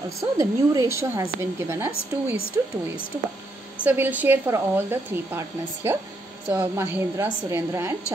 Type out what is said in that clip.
Also, the new ratio has been given as 2:2:1. So we'll share for all the three partners here. So Mahendra, Surendra and